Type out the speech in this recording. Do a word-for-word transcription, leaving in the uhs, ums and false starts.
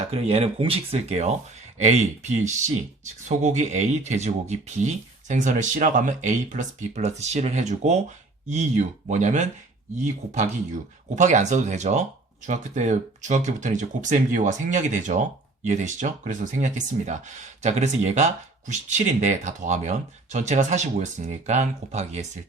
그럼 얘는 공식 쓸게요. A, B, C, 즉 소고기 A, 돼지고기 B, 생선을 C라고 하면 A 플러스 B 플러스 C를 해주고 이유 뭐냐면 이 곱하기 U. 곱하기 안 써도 되죠. 중학교 때, 중학교부터는 이제 곱셈 기호가 생략이 되죠. 이해되시죠? 그래서 생략했습니다. 자, 그래서 얘가 구십칠인데 다 더하면 전체가 사십오였으니까 곱하기 했을